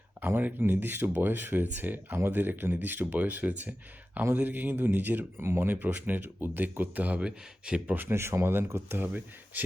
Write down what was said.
আমার একটা নির্দিষ্ট বয়স হয়েছে, আমাদের একটা নির্দিষ্ট বয়স হয়েছে, আমাদেরকে কিন্তু নিজের মনে প্রশ্নের উদ্বেগ করতে হবে, সেই প্রশ্নের সমাধান করতে হবে।